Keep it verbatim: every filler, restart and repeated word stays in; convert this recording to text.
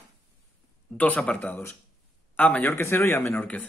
dos apartados, A mayor que cero y A menor que cero.